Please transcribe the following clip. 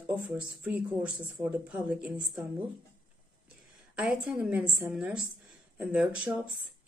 Offers free courses for the public in Istanbul. I attended many seminars and workshops.